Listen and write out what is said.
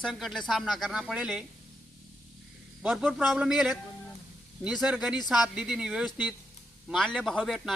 संकटले सामना करना पडेले. भरपूर प्रॉब्लेम येलेत. निसर्गनी साथ दिदीनी व्यवस्थित मालले भाव भेटणार.